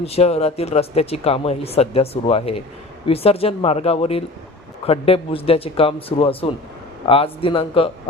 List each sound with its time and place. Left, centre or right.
0.0 s speech: left